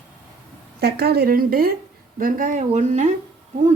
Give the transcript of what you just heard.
தக்காளி 2, வெங்காயம் 1, பூண்டு.